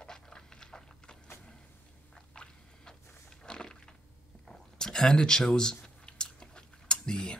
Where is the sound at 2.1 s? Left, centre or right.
Centre.